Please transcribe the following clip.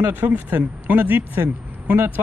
115, 117, 120.